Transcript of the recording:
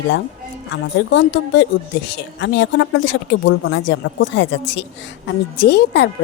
দিলাম আমাদের গন্তব্যের উদ্দেশ্যে। আমি এখন আপনাদের সবকে বলবো না যে আমরা কোথায় যাচ্ছি, আমি যেয়ে তারপরে।